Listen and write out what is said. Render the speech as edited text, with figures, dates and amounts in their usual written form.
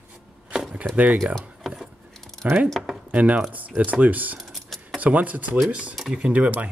Okay, there you go. All right, and now it's loose. So once it's loose, you can do it by